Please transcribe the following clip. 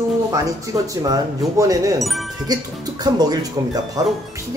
많이 찍었지만 요번에는 되게 독특한 먹이를 줄 겁니다. 바로.